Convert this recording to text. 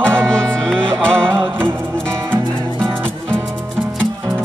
Alutsü atu.